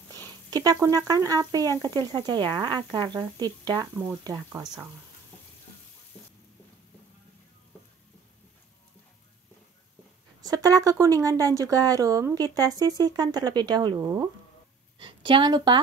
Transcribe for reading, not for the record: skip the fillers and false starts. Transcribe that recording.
Kita gunakan api yang kecil saja ya, agar tidak mudah gosong. Setelah kekuningan dan juga harum, kita sisihkan terlebih dahulu. Jangan lupa